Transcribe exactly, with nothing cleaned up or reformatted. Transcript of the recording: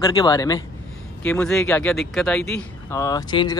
के बारे में कि मुझे क्या क्या दिक्कत आई थी चेंज।